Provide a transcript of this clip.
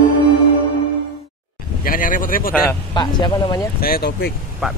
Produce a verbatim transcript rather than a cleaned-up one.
Jangan yang repot-repot ya. Pak, siapa namanya? Saya Taufik. Pak.